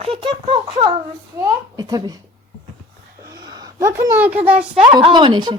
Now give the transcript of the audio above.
Kötü kokuyor. E tabi. Bakın arkadaşlar. Koklama Neşe.